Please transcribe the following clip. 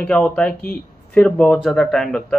क्या होता है कि फिर बहुत ज़्यादा टाइम लगता है।